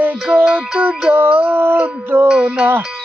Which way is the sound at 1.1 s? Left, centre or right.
Right.